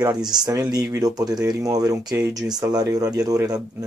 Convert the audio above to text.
Gradi sistemi a liquido, potete rimuovere un cage, installare un radiatore.